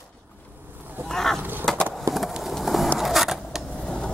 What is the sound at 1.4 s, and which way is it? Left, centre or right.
Skateboard, right.